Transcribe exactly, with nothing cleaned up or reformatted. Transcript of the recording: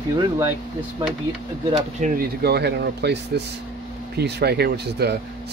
If you really like, this might be a good opportunity to go ahead and replace this piece right here, which is the